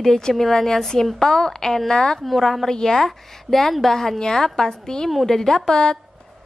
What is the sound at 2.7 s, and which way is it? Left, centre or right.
A woman's voice, centre.